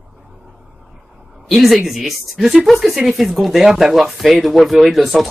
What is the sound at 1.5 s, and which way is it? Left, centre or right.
Speech, centre.